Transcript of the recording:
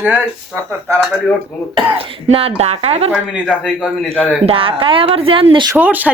তাড়াতাড়ি ওঠ, ঘুমোতে। না, ঢাকায় আবার কয় মিনিট আছে, কয় মিনিট আছে? ঢাকায় আবার যেমন সরষা।